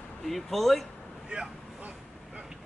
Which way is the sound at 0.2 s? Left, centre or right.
Centre.